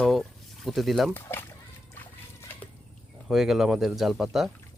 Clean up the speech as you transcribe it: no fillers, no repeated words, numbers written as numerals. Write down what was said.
পুঁতে দিলাম, হয়ে গেল আমাদের জাল পাতা।